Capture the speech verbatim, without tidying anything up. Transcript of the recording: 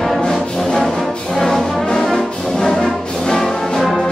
(no speech)